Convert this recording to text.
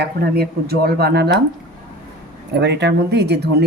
এখন আমি একটু জল বানালাম। এবার এটার মধ্যে এই যে ধনে।